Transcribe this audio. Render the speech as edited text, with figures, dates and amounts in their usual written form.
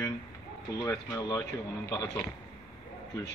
Gün qulluq etmək olar ki, onun daha çox.